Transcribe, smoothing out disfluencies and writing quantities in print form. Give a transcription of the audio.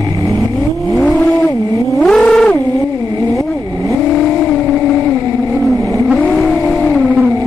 (no speech)